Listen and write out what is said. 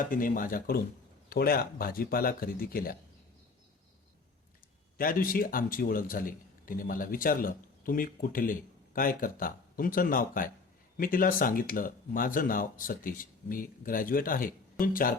तिने माझ्याकडून थोड्या भाजीपाला खरेदी केल्या. त्या दिवशी आमची ओळख झाली. तिने मला विचारलं, तुम्ही कुठले, काय करता, तुमचं नाव काय? मी तिला सांगितलं, माझं नाव सतीश, मी ग्रॅज्युएट आहे. चार.